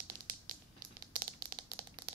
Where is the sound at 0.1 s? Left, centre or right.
Right.